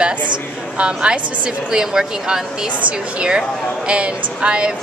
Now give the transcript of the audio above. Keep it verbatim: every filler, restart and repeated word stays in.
Best. Um, I specifically am working on these two here, and I've